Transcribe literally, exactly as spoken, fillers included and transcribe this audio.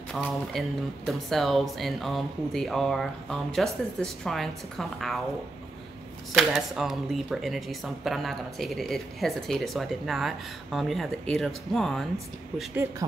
Um, in themselves and um, who they are. Um, Justice is trying to come out. So that's um, Libra energy, some, but I'm not gonna take it. It hesitated, so I did not. Um, you have the Eight of Wands, which did come.